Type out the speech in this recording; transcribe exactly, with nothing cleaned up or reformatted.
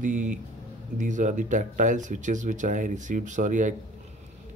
The these are the tactile switches which I received. Sorry, I